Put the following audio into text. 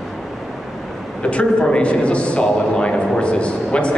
The troop formation is a solid line of horses. Once